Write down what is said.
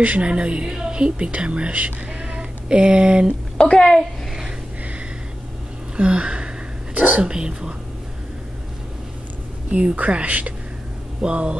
And I know you hate Big Time Rush. And okay, it's just so painful. You crashed while.